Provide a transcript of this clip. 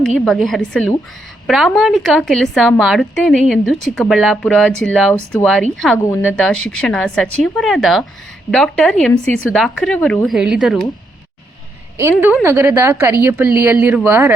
ಬಗೆಹರಿಸಲು ಪ್ರಾಮಾಣಿಕ ಕೆಲಸ ಮಾಡುತ್ತೇನೆ ಎಂದು ಚಿಕ್ಕಬಳ್ಳಾಪುರ ಜಿಲ್ಲಾ ಉಸ್ತುವಾರಿ ಹಾಗೂ ಉನ್ನತ ಶಿಕ್ಷಣ ಸಚಿವರಾದ ಡಾಕ್ಟರ್ ಎಂಸಿ ಸುಧಾಕರ್ ಅವರು ಹೇಳಿದರು. ಇಂದು ನಗರದ ಕರಿಯಪಲ್ಲಿಯಲ್ಲಿರುವ.